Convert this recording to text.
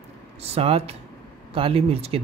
7 काली मिर्च के।